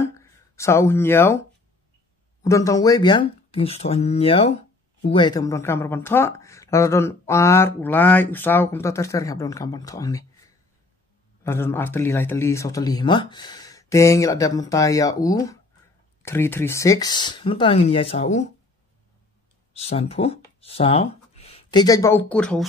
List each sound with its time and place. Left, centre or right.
0.0 s a sound: centre
2.4 s speech: centre
11.4 s speech: centre
19.7 s speech: centre